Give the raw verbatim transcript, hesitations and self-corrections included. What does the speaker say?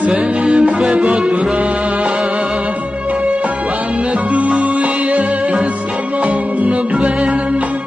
Sempe può durare quando due si vanno bene.